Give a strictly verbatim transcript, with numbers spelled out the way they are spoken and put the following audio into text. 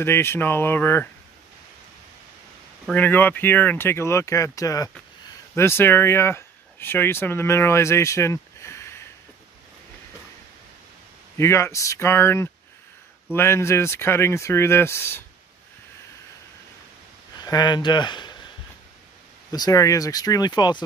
Oxidation all over. We're gonna go up here and take a look at uh, this area, show you some of the mineralization. You got skarn lenses cutting through this, and uh, this area is extremely faulted.